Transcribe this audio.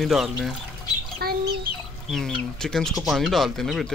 डालने हैं। पानी। चिकन्स को पानी डालते हैं ना बेटे।